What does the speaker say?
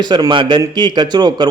પરિસરમાં ગંદકી કચરો.